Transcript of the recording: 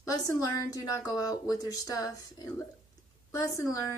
Lesson learned, do not go out with your stuff. Lesson learned.